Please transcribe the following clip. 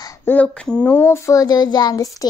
Look no further than the state.